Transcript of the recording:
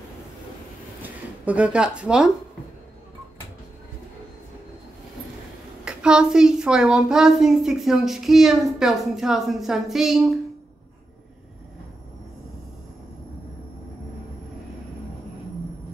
We'll go back to one. Capacity 21 persons, 600 kilos, built in 2017.